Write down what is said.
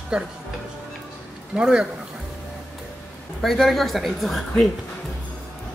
っかり効いてるし、まろやかな感じもあって、いっぱいいただきましたね、いつもより。